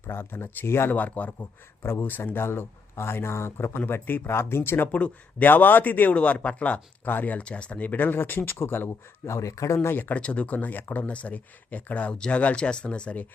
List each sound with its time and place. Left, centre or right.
0.1 s speech: left
0.9 s speech: left
4.9 s speech: centre
10.2 s speech: centre